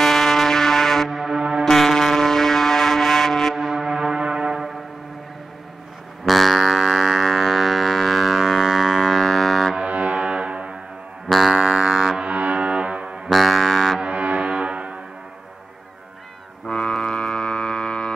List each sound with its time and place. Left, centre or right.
0.0 s music: centre
1.1 s music: centre
1.6 s music: centre
3.5 s a sound: centre
4.2 s brass instrument: right
6.2 s a sound: centre
9.8 s foghorn: right
11.2 s music: centre
11.5 s music: centre
11.9 s music: centre
12.2 s foghorn: right
13.3 s music: centre
14.0 s foghorn: right
16.7 s music: left